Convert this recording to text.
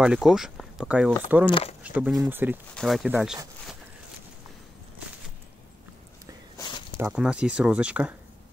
Ковш, пока его в сторону, чтобы не мусорить. Давайте дальше. Так, у нас есть розочка.